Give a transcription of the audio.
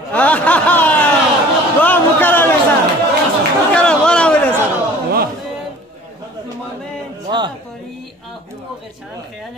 واہ، مکرر ہے سر۔ مکرر، برابر ہے سر۔ واہ۔ چھتہ توری اہو غیچھان خیال۔